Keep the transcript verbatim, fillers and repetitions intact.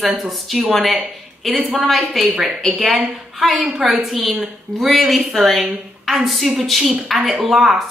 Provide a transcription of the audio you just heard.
Lentil stew on it. It is one of my favorite. Again, high in protein, really filling, and super cheap, and it lasts.